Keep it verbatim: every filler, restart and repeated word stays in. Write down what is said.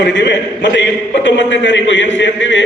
ಇದ್ದೀವಿ. ಮತ್ತೆ ಇಪ್ಪತ್ತೊಂಬತ್ತನೇ ತಾರೀಕು ಏನ್ ಸೇರ್ತೀವಿ.